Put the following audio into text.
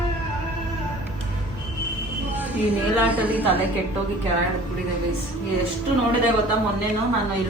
ಈ ನೇಲಾಟಲ್ಲಿ ತಲೆ ಕೆಟ್ಟೋಗಿ ಕೆಳ ಹಿಡ್ಬಿಟ್ಟಿದೆ ಗೈಸ್. ಎಷ್ಟು ನೋಡಿದೆ ಗೊತ್ತಾ ಮೊನ್ನೆನೂ ನಾನು ಇಲ್ಲಿ.